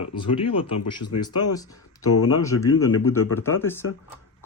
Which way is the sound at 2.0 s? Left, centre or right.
Left.